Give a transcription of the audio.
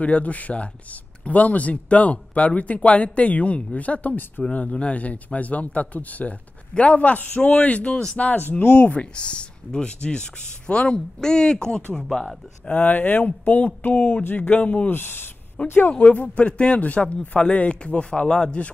Do Charles. Vamos então para o item 41. Eu já estou misturando, né, gente? Mas vamos, tá tudo certo. Gravações nas nuvens dos discos foram bem conturbadas. É um ponto, digamos. Um dia eu pretendo, já falei aí que vou falar disso.